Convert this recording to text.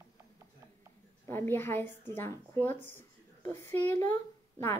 Bei mir heißt die dann Kurzbefehle. Nein,